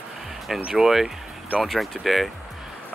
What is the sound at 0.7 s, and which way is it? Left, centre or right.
Speech, centre.